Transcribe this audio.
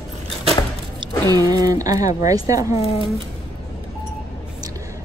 And I have rice at home.